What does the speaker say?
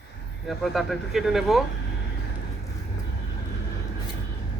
এরপরে তারটা একটু কেটে নেব।